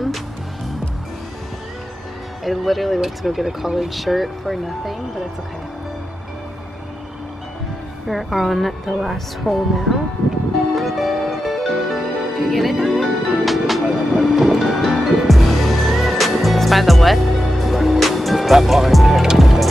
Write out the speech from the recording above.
I literally went to go get a collared shirt for nothing, but it's okay. We're on the last hole now. Did you get it down there? It's by the what? That ball right there.